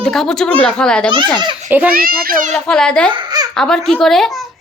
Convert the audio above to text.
কাপড় চোপড়গুলো ফালায় দেয়, বুঝছেন? এখানে থাকে ওগুলা ফালায় দেয়। আবার কি করে?